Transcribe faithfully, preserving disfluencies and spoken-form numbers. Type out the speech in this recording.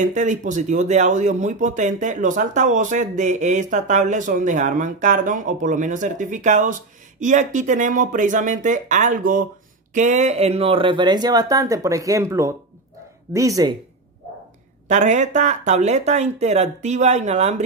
Dispositivos de audio muy potentes. Los altavoces de esta tablet son de Harman Kardon, o por lo menos certificados. Y aquí tenemos precisamente algo que nos referencia bastante. Por ejemplo, dice: tarjeta, tableta interactiva inalámbrica.